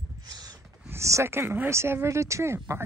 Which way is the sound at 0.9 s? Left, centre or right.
Right.